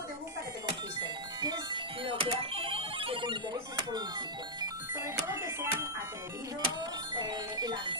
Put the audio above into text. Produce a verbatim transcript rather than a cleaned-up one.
Te gusta que te conquisten? ¿Qué es lo que hace que te intereses por un chico? Sobre todo que sean atrevidos, eh, lanzados.